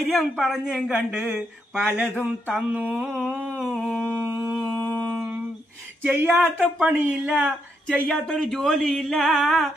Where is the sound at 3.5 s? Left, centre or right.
Centre.